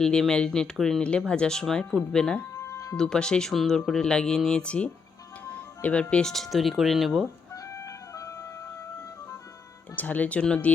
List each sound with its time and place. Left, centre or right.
0.0 s speech: centre
2.6 s music: left
2.9 s speech: centre
7.5 s music: left
9.9 s speech: left